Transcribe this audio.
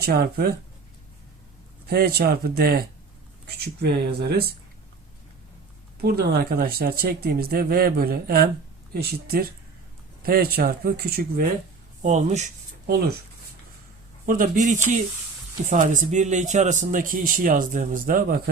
Çarpı P çarpı D küçük v yazarız. Buradan arkadaşlar çektiğimizde V bölü M eşittir P çarpı küçük v olmuş olur. Burada 1 2 ifadesi, 1 ile 2 arasındaki işi yazdığımızda bakın.